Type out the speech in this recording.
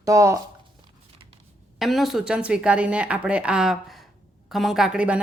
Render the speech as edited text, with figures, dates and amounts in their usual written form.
તો એમનું સૂચન સ્વીકારીને આપણે આ ખમણ કાકડી.